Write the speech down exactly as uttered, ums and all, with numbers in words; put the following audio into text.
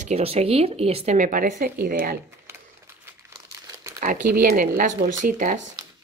Quiero seguir y este me parece ideal. Aquí vienen las bolsitas.